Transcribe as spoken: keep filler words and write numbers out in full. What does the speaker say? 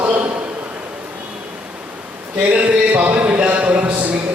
കേരളത്തിലെ ഭവനമില്ലാത്തവരുടെ പ്രശ്നങ്ങൾക്ക്.